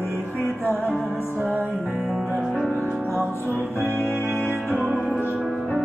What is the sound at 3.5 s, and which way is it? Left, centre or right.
Music, left.